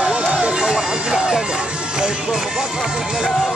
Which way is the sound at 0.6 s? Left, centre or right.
Centre.